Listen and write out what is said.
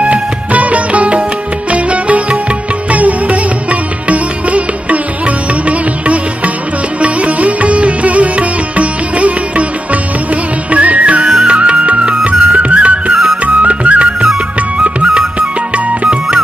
(no speech)